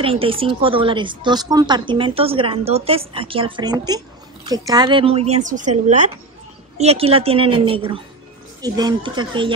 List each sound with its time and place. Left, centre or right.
0.0 s a woman's voice: centre